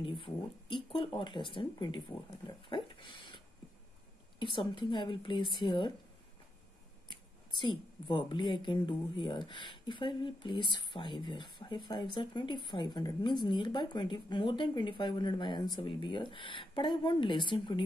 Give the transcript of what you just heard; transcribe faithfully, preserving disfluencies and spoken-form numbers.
twenty-four equal or less than twenty-four hundred, right? If something I will place here, see, verbally I can do here. If I will place five here, five fives are twenty-five hundred, means nearby twenty, more than twenty-five hundred my answer will be here. But I want less than twenty.